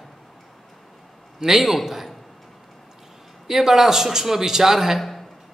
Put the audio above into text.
नहीं होता है। ये बड़ा सूक्ष्म विचार है।